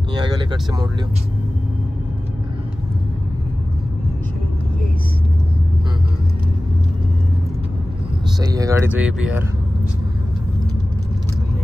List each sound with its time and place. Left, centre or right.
0.1 s vehicle: centre
8.4 s speech: centre